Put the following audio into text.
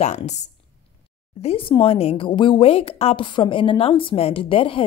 Dance. This morning, we wake up from an announcement that has